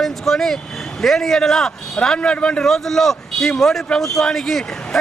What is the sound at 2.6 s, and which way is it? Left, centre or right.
A man's voice, centre.